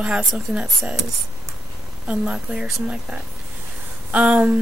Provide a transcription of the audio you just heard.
Have something that says unlock layer or something like that.